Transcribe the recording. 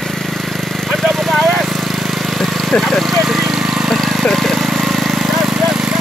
Anndan Bokawès. N ap koupe grin. Yes, yes, yes.